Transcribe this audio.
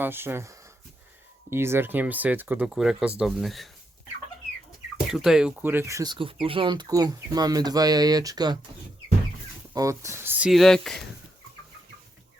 Paszę i zerkniemy sobie tylko do kurek ozdobnych. Tutaj u kurek wszystko w porządku. Mamy dwa jajeczka od Silek.